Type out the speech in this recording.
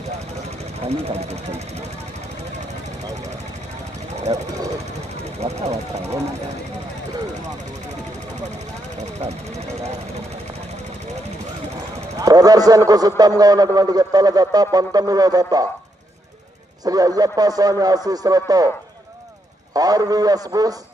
పని కాడికి వచ్చాను ఇప్పుడు. వస్తా వస్తా, ఏమంటాను, వస్తాను. ప్రదర్శనకు సిద్ధంగా ఉన్నటువంటి గిత్తల జత 19వ జత శ్రీ అయ్యప్ప స్వామి ఆశీస్సులతో ఆర్వీఎస్ బుల్స్.